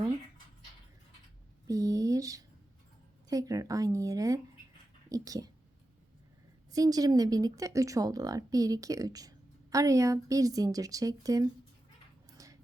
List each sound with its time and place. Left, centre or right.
1.6 s speech: centre
6.7 s speech: centre
12.4 s a sound: centre